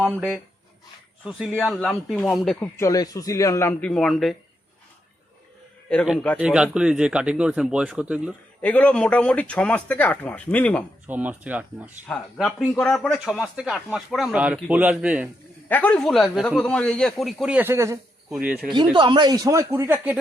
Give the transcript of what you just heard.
মমডে, সুসিলিয়ান লামটি মমডে খুব চলে, সুসিলিয়ান লামটি মমডে, এরকম গাছ। এই গাছগুলি যে কাটিং করেছেন, বয়স কত এগুলো? এগুলো মোটামুটি 6 মাস থেকে 8 মাস মিনিমাম। 6 মাস থেকে 8 মাস। হ্যাঁ, গ্রাফটিং করার পরে 6 মাস থেকে 8 মাস পরে আমরা বিক্রি আর ফুল আসবে? এখনই ফুল আসবে। দেখো তোমার এই যে কুড়ি কুড়ি এসে গেছে। কুড়ি এসে গেছে। কিন্তু আমরা এই সময় কুড়িটা কেটে।